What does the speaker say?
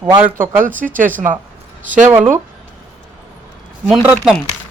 వారితో కలిసి చేసిన సేవలు మునిరత్నం.